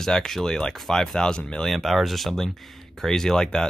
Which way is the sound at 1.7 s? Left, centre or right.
Centre.